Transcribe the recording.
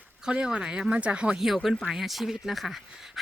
เขาเรียกว่าอะไรอะมันจะห่อเหี่ยวเกินไปอะชีวิตนะคะ